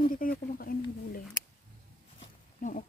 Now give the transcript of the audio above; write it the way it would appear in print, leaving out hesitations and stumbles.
Hindi kayo kumakain ng gulay. Ng